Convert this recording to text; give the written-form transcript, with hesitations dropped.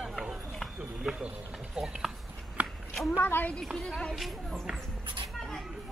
진짜 놀랬잖아. 엄마 나 이제 길을 잘.